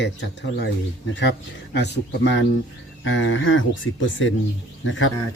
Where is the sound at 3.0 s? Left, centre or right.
Left.